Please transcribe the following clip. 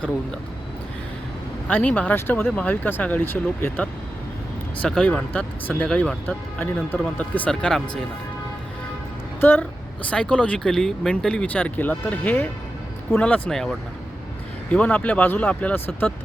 होऊन जातं. आणि महाराष्ट्रामध्ये महाविकास आघाडीचे लोक येतात, सकाळी भांडतात, संध्याकाळी भांडतात आणि नंतर म्हणतात की सरकार आमचं येणार आहे. तर सायकोलॉजिकली, मेंटली विचार केला तर हे कुणालाच नाही आवडणार. इवन आपल्या बाजूला आपल्याला सतत.